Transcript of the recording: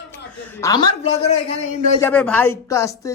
আমার ব্লগেরও এখানে এন্ড হয়ে যাবে ভাই, একটু আসতে।